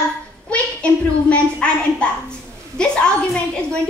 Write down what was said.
Quick improvements and impacts. This argument is going